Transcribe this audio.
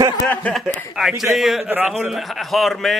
Actually Rahul और मैं।